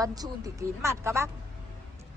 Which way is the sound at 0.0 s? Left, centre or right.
Centre.